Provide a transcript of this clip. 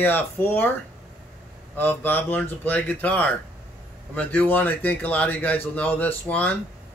4 of Bob Learns to Play Guitar. I'm going to do one. I think a lot of you guys will know this one.